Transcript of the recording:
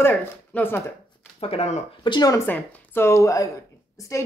There it is. No, it's not there. Fuck it, I don't know. But you know what I'm saying. So stay.